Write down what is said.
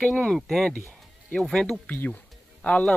Quem não me entende, eu vendo pio. A